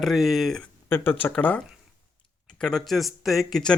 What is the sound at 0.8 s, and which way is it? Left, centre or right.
Speech, left.